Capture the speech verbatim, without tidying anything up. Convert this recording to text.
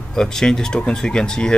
exchange this token. So you can see here.